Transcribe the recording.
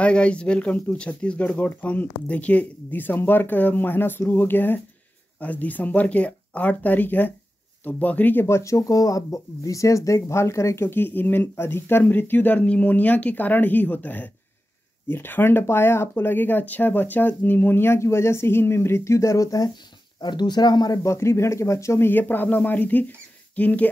Hi guys, welcome to Chhattisgarh goat farm. देखिए, दिसंबर का महीना शुरू हो गया है। आज दिसंबर के 8 तारीख है। तो बकरी के बच्चों को आप विशेष देखभाल करें, क्योंकि इनमें अधिकतर मृत्यु दर निमोनिया के कारण ही होता है। ये ठंड पाया आपको लगेगा अच्छा है बच्चा, निमोनिया की वजह से ही इनमें मृत्यु दर होता है। और दूसरा, हमारे बकरी भेड़ के बच्चों में ये प्रॉब्लम आ रही थी कि इनके